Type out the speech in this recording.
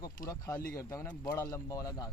को पूरा खाली करता है, मैंने बड़ा लंबा वाला धागा।